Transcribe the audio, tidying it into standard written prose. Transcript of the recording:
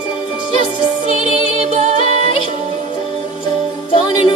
Just a city boy, born and